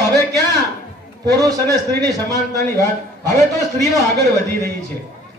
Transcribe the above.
હવે ક્યાં પુરુષ અને સ્ત્રીની સમાનતાની વાત? હવે તો સ્ત્રીઓ આગળ વધી રહી છે.